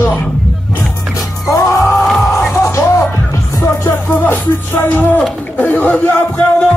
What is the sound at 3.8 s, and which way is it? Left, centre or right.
Music, left.